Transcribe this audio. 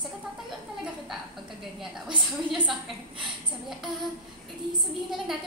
Sabi ko, "Tatayuan talaga kita pagka ganyan." Tapos sabi niya sa akin, sabi niya, "Ah, edi sabihin na lang natin."